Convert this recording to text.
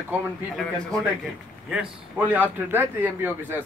Common people can contact him. Yes. Only after that the MP office has.